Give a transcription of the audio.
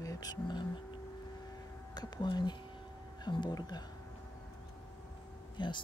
Wiecznym. Amen. Kapłani Hamburga. Miasto.